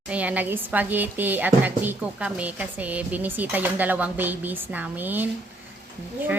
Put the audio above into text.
Kaya nag-spaghetti at nagbiko kami kasi binisita yung dalawang babies namin.